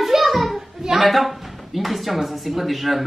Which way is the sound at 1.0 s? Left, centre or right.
Centre.